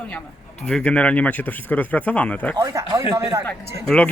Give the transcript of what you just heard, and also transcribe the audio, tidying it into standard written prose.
Wy generalnie macie to wszystko rozpracowane, tak? Oj tak, oj mamy tak.